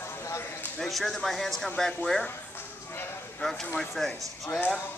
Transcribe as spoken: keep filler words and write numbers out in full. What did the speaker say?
Make sure that my hands come back where? Back to my face. Jab.